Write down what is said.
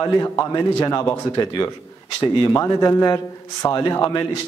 Ameli Cenab-ı Hak zikrediyor. İşte iman edenler, salih amel.